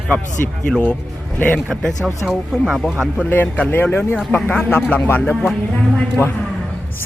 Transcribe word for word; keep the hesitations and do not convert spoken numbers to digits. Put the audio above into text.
กับ สิบ กิโลแล่นกันแต่เช้าๆค่อยมาบ่หันเพิ่นแล่นกันแล้วแล้วเนี่ยประกาศรับรางวัลแล้วว่า ว่า